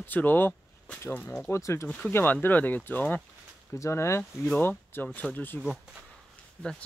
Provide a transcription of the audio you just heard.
꽃으로 좀 꽃을 좀 크게 만들어야 되겠죠. 그 전에 위로 좀 쳐주시고 일단.